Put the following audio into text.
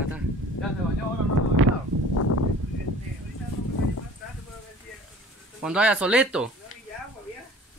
¿Ya se bañó ahora o no se bañó? Cuando haya solito. No había agua, había.